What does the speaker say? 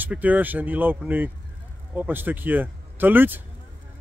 Inspecteurs en die lopen nu op een stukje talud.